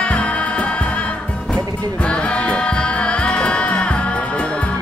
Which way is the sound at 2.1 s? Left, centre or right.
Left.